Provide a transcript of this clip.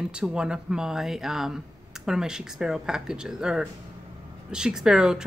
Into one of my Chic Sparrow packages, or Chic Sparrow.